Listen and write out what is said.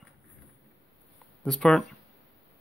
This part.